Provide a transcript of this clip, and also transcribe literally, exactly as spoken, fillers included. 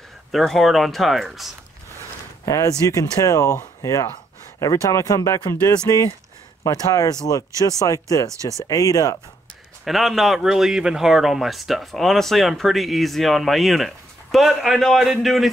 They're hard on tires. As you can tell, yeah, every time I come back from Disney, my tires look just like this, just ate up. And I'm not really even hard on my stuff. Honestly, I'm pretty easy on my unit. But I know I didn't do anything.